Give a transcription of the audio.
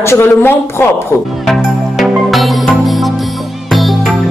Naturellement propre.